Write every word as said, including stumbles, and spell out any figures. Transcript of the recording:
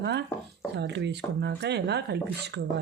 Salt వేసుకున్నాక ఇలా కలిపించుకోవాలి.